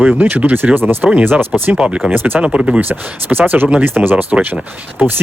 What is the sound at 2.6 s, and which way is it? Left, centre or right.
Speech, centre.